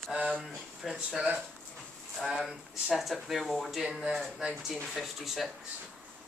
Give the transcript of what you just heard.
Prince Philip set up the award in 1956.